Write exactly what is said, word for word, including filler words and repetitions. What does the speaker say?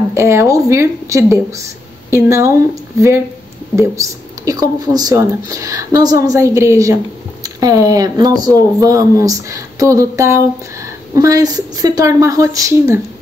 É ouvir de Deus e não ver Deus. E como funciona? Nós vamos à igreja, é, nós louvamos, tudo tal, mas se torna uma rotina.